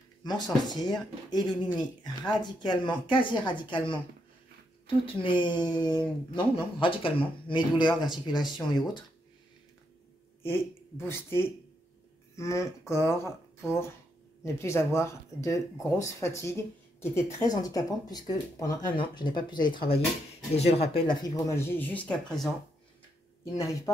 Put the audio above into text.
M'en sortir, éliminer radicalement, quasi radicalement, toutes mes... Non, radicalement, mes douleurs d'articulation et autres, et booster mon corps pour ne plus avoir de grosses fatigues qui étaient très handicapantes puisque pendant un an, je n'ai pas pu aller travailler. Et je le rappelle, la fibromyalgie, jusqu'à présent, il n'arrive pas.